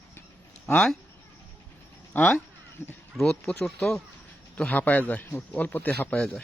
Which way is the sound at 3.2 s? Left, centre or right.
Centre.